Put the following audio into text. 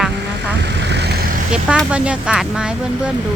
งนะคะ เก็บภาพบรรยากาศมาให้เพื่อนๆดู